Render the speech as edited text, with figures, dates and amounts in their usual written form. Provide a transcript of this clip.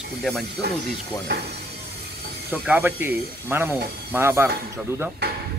తీసుకుంటే మంచిదో నువ్వు తీసుకో అన్నాడు. సో కాబట్టి మనము మహాభారతం చదువుదాం.